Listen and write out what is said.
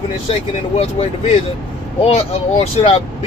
And shaking in the welterweight division, or should I be